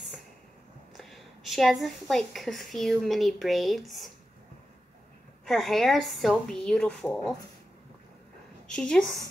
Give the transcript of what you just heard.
She has like a few mini braids. Her hair is so beautiful. She just